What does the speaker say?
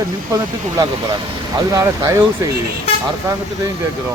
நிர்பந்தத்துக்கு உள்ளாக்க போகிறாங்க. அதனால தயவு செய்து அரசாங்கத்திட்டையும் கேட்குறோம்.